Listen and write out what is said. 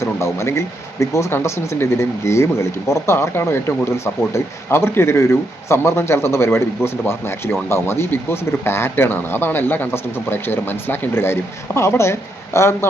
ഉണ്ടാവും, അല്ലെങ്കിൽ big boss കണ്ടസ്റ്റൻസിന്റെ എതിരെയും game കളിക്കും. പുറത്ത് ആർക്കാണോ ഏറ്റവും കൂടുതൽ സപ്പോർട്ട് അവർക്കെതിരെ ഒരു സമ്മർദ്ദം ചെലുത്തുന്ന പരിപാടി ബിഗ് ബോസിന്റെ ഭാഗത്ത് നിന്ന് ആക്ച്വലി ഉണ്ടാവും. അത് ഈ ബിഗ് ബോസിന്റെ ഒരു പാറ്റേൺ ആണ്. അതാണ് എല്ലാ കണ്ടസ്റ്റൻസും പ്രേക്ഷകരും മനസ്സിലാക്കേണ്ട ഒരു കാര്യം. അപ്പോൾ അവിടെ എന്താണ്